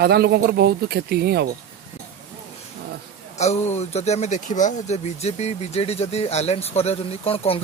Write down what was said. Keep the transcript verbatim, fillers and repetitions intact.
ସାଧାରଣ ଲୋକଙ୍କର ବହୁତ କ୍ଷତି ହିଁ ହେବ। ଆଉ ଯଦି ଆମେ ଦେଖିବା ଯେ ବିଜେପି ବିଜେଡି ଯଦି ଆଲାଏନ୍ସ କରାଯାଉଛନ୍ତି, କ'ଣ?